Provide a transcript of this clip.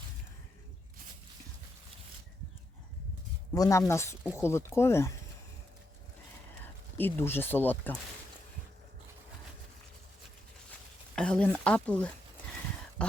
Вона в нас у холодкові і дуже солодка. Глен Апл.